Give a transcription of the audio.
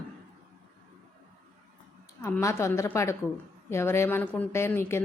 అమ్మా, తొందరపడకు. ఎవరేమనుకుంటే నీకెందుకు?